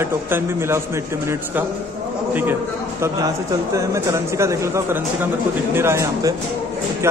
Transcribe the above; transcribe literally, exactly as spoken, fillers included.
Talk time भी मिला उसमें एट्टी मिनट्स का, ठीक है। तो अब यहाँ से चलते हैं, मैं करेंसी का देख लेता हूँ। करेंसी का मेरे को दिख नहीं रहा है यहाँ पे, तो क्या।